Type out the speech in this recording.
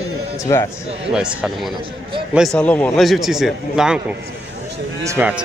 تباعت. الله يسخر المنى، الله يسهل الأمور، الله يجيب تيسير، الله يعاونكم. تباعت.